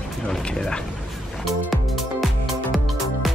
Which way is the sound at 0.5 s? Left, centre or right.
Left.